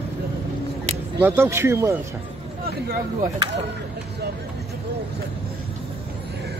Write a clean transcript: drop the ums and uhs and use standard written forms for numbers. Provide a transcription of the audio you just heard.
ما عطاوكش فيهم صح. نبيعوا بالواحد.